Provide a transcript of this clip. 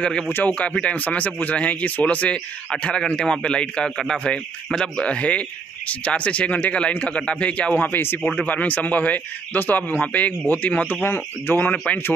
करके पूछा, वो काफ़ी टाइम समय से पूछ रहे हैं कि 16 से 18 घंटे वहाँ पे लाइट का कट ऑफ है, मतलब है 4 से 6 घंटे का लाइन का कट ऑफ है, क्या वहाँ पे इसी पोल्ट्री फार्मिंग संभव है? दोस्तों आप वहाँ पे एक बहुत ही महत्वपूर्ण जो उन्होंने पॉइंट छोड़।